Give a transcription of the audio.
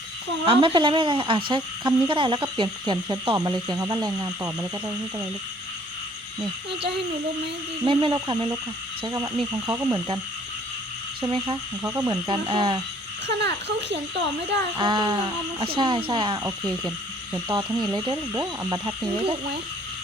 ของเรา อ่ะไม่เป็นไรไม่เป็นไรอ่ะใช้คำนี้ก็ได้แล้วก็เปลี่ยนเขียนต่อมาเลยเขียนคำว่าแรงงานต่อมาเลยก็ได้ไม่เป็นไรลูก แม่จะให้หนูลบไหมดี ไม่ไม่ลบค่ะไม่ลบค่ะ ใช้คำว่านี่ของเขาก็เหมือนกัน ใช่ไหมคะของเขาก็เหมือนกัน ขนาดเขาเขียนต่อไม่ได้เขาก็ยังเอามาเขียน ใช่ใช่อ่ะโอเคเขียนต่อทั้งนี้เลยเด้อลูกเด้อเอาบรรทัดนี้เลยเด้อ ถูกไหม